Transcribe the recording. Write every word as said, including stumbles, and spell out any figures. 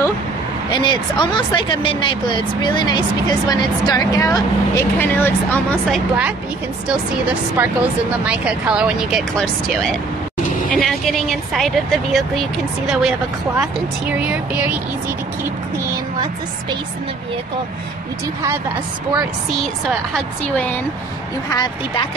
And it's almost like a midnight blue. It's really nice because when it's dark out, it kind of looks almost like black, but you can still see the sparkles in the mica color when you get close to it. And now getting inside of the vehicle, you can see that we have a cloth interior, very easy to keep clean, lots of space in the vehicle. You do have a sport seat, so it hugs you in. You have the backup